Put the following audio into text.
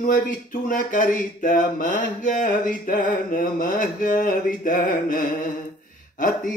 No he visto una carita más gaditana, más gaditana. A ti.